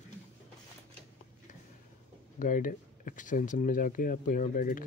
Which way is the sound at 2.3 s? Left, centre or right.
Left.